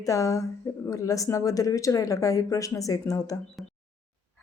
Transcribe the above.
लसणाबद्दल विचारायला काही प्रश्नच येत नव्हता.